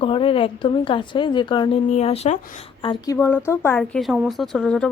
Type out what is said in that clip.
ঘরের একদমই কাছে, যে কারণে নিয়ে আসা। আর কি বলতো, পার্কে সমস্ত ছোট ছোট।